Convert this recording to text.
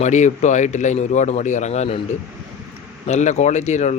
മടി ഒട്ടും ആയിട്ടില്ല, ഇനി ഒരുപാട് മടി ഇറങ്ങാനുണ്ട്. നല്ല ക്വാളിറ്റിയിലുള്ള.